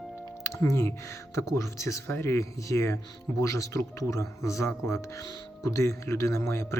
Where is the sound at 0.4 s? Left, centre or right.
Left.